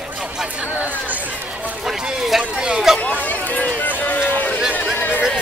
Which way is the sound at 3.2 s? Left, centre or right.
Left.